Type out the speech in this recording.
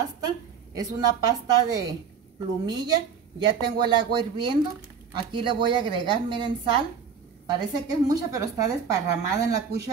Es una pasta de plumilla. Ya tengo el agua hirviendo. Aquí le voy a agregar, miren, sal. Parece que es mucha, pero está desparramada en la cuchara.